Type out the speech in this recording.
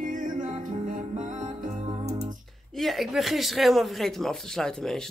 Ja, ik ben gisteren helemaal vergeten om af te sluiten, mensen.